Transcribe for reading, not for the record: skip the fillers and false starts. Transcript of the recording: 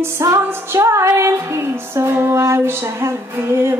Songs of joy and peace. Oh, I wish I had a river.